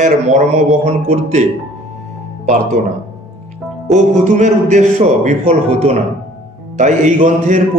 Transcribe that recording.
মর্ম বহন করতে পারত না ও হুতুমের উদ্দেশ্য বিফল হতো না। তাই এই গ্রন্থের।